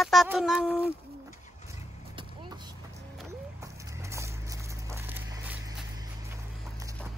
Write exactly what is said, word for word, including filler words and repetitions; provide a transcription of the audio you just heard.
Tato ng.